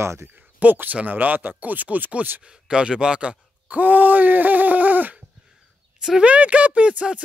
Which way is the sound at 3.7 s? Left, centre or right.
Right.